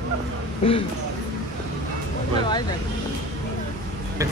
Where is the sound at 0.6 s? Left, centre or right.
Centre.